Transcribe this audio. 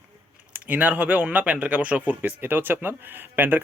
Inner হবে ওড়না, প্যান্টের কাপড় সহ 4 পিস। এটা হচ্ছে আপনার প্যান্টের।